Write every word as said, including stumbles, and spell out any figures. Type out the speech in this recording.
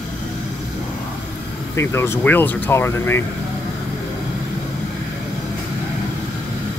I think those wheels are taller than me.